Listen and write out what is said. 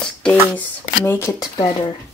Days make it better.